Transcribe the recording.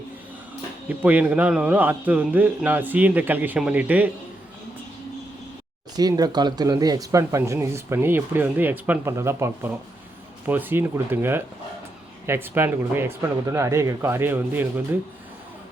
இப்போ எனக்கு என்ன வரும்? அடுத்து வந்து நான் சின்ற கேல்குலேஷன் பண்ணிவிட்டு சின்ற காலத்தில் வந்து expand function use பண்ணி எப்படி வந்து எக்ஸ்பேண்ட் பண்ணுறதா பார்க்க போகிறோம். இப்போது சீன்னு கொடுத்துங்க, எக்ஸ்பேண்ட் கொடுங்க. எக்ஸ்பேண்ட் கொடுத்தோன்னா அரே கேட்கும். அரே வந்து எனக்கு வந்து.